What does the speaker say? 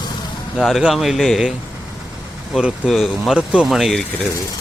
இந்த அருகாமையிலே ஒரு மருத்துவமனை இருக்கிறது.